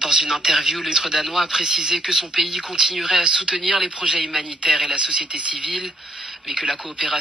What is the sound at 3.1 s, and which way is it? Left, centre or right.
A man's voice, right.